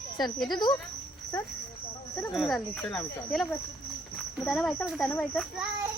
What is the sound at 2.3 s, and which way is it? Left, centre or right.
Speech, centre.